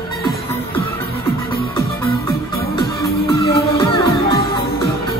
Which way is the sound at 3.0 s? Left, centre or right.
Centre.